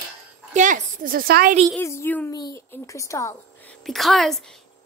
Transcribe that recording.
Yes, the society is you, me, and Cristala. Because